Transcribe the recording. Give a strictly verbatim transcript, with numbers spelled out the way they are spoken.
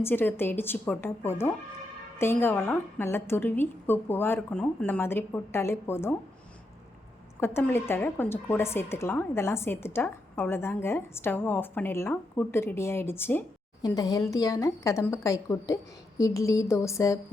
ஜீரகத்தை இடித்து போட்டால் போதும். தேங்காவெல்லாம் நல்லா துருவி பூ பூவாக இருக்கணும், அந்த மாதிரி போட்டாலே போதும். கொத்தமல்லி தழை கொஞ்சம் கூட சேர்த்துக்கலாம். இதெல்லாம் சேர்த்துட்டா அவ்வளோதாங்க. ஸ்டவ் ஆஃப் பண்ணிடலாம். கூட்டு ரெடி ஆகிடுச்சு. இந்த ஹெல்த்தியான கதம்பக்காய் கூட்டு இட்லி, தோசை.